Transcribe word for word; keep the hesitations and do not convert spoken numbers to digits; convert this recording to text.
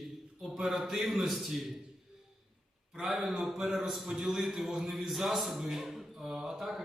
Оперативності, правильно перерозподілити вогневі засоби, атака.